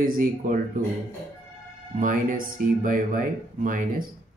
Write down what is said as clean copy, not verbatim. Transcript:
Is equal to minus c by y minus.